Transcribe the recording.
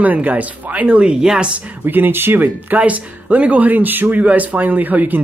Guys, finally, yes, we can achieve it. Guys, let me go ahead and show you guys finally how you can